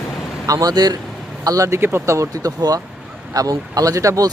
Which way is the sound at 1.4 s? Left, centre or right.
Right.